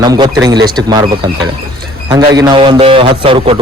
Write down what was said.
ನಮ್ಗೆ ಗೊತ್ತಿರಂಗಿಲ್ಲ ಎಷ್ಟಕ್ಕೆ ಮಾರ್ಬೇಕಂತೇಳಿ. ಹಾಗಾಗಿ ನಾವು ಒಂದು 10,000 ಕೊಟ್ಟು.